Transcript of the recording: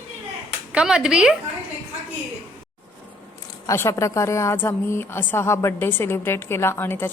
का मधवी? अशा प्रकारे आज आम्ही असा हा बड्डे सेलिब्रेट केला आणि त्याच्या.